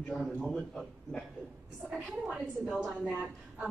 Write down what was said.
John in a moment, but back to So I kind of wanted to build on that.